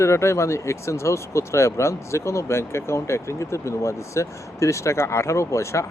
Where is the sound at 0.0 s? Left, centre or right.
Left.